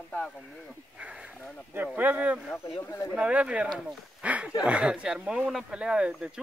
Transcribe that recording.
Estaba conmigo. No, Después, una vez, Ramón, se armó una pelea de.